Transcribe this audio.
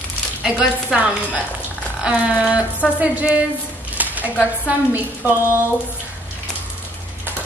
I got some sausages. I got some meatballs.